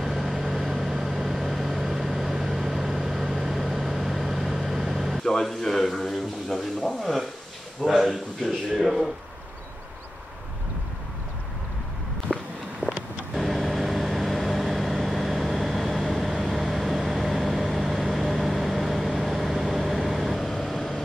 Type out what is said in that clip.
T'aurais dit, mais vous avez le droit. Bah, écoutez, j'ai.